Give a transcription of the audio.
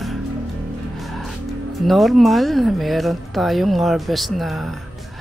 Normal, meron tayong harvest na.